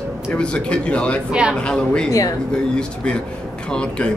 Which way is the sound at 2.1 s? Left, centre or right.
Left.